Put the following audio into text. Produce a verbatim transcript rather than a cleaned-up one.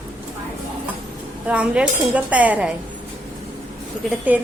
तर ऑमलेट सुंदर तयार आहे. इकडे तेल.